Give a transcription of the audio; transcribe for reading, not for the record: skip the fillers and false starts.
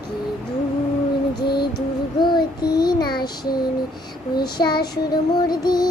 দুর্গে দুর্গতি নাশিনী মহিষাসুর মর্দিনী।